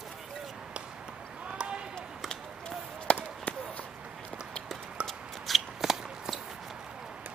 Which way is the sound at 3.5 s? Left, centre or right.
Left.